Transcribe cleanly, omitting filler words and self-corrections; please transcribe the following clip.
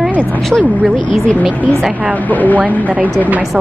It's actually really easy to make these. I have one that I did myself.